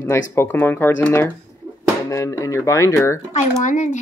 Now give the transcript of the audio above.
Nice Pokemon cards in there. And then in your binder, I wanted.